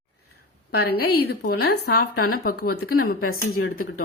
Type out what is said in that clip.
பாருங்க, இது போல சாஃப்டான பக்குவத்துக்கு நம்ம பிசைஞ்சு எடுத்துக்கிட்டோம்.